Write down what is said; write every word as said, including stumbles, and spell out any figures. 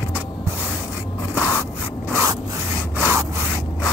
(no speech)